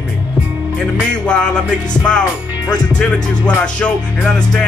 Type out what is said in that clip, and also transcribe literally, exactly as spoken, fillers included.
Me. In the meanwhile, I make you smile. Versatility is what I show and understand.